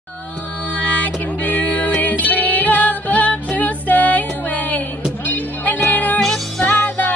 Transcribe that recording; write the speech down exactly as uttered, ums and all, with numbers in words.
All I can do is read a book to stay awake, and it rips my life.